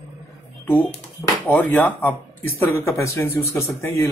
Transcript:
तो और या आप इस तरह का कैपेसिटेंस यूज कर सकते हैं। ये।